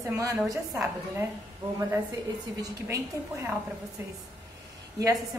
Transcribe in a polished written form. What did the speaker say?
Semana, hoje é sábado, né? Vou mandar esse vídeo aqui bem em tempo real pra vocês. E essa semana